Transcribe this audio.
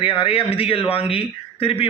நிறைய மிதிகள் வாங்கி திருப்பி.